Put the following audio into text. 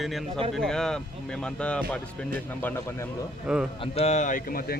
Union సభ్యునిగా మేమంతా participate చేసినాం బండ పందెంలో. అంతా ఐకమత్యం.